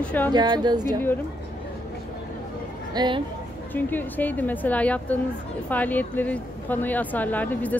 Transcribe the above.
Şu anda çok Geldi hızlıca. gülüyorum. Çünkü şeydi mesela yaptığınız faaliyetleri panoyu asarlardı. Biz de